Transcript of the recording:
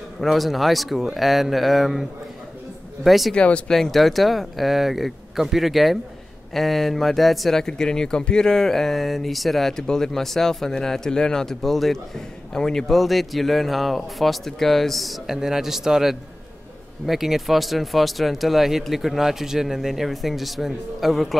When I was in high school, and basically I was playing Dota, a computer game, and my dad said I could get a new computer, and he said I had to build it myself, and then I had to learn how to build it. And when you build it, you learn how fast it goes, and then I just started making it faster and faster until I hit liquid nitrogen, and then everything just went overclocked.